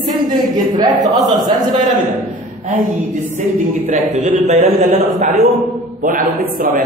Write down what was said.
Descending tract other than the pyramidal، اي descending tract غير ال pyramidal اللي أنا قلت عليهم بقول عليهم extra.